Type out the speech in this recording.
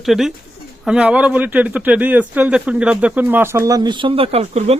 Teddy. আমি আবারও বলি, টেডি তো টেডি, স্টাইল দেখবেন, গ্রাফ দেখবেন, মাশাআল্লাহ, নিঃসন্দেহে কালেক্ট করবেন।